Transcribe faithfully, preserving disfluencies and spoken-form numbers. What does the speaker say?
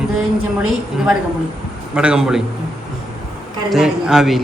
ഇത് ഇഞ്ചമ്പുളി, ഇത് വടകമ്പുളി. വടകമ്പുളി. കരുനാരങ്ങ. അവിയൽ.